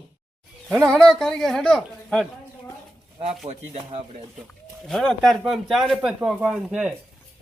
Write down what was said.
હેડો હેડો કારીગર, હેડો. હટ. આ પહોંચી જા આપણે તો. હેડો, તાર પણ ચારે પછી પહોંચવાનું છે.